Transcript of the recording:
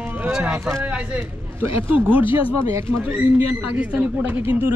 আচ্ছা, হাতা। তো এত গর্জিয়াস ভাবে একমাত্র ইন্ডিয়ান পাকিস্তানি প্রোডাক্টে কিন্তু।